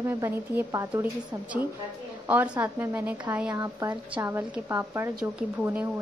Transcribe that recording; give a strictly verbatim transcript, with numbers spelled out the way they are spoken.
में बनी थी ये पातुड़ी की सब्जी और साथ में मैंने खाए यहाँ पर चावल के पापड़ जो कि भुने हुए।